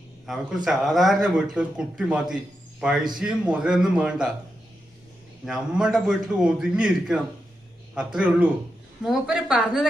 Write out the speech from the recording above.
നമുക്കൊരു സാധാരണ വീട്ടിലൊരു കുട്ടി മതി. പൈസയും മുതലൊന്നും വേണ്ട. നമ്മുടെ വീട്ടിൽ ഒതുങ്ങിയിരിക്കണം, അത്രേ ഉള്ളൂ. മൂപ്പര് പറഞ്ഞത്.